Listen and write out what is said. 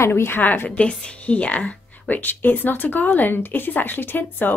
And we have this here, which it's not a garland, it is actually tinsel.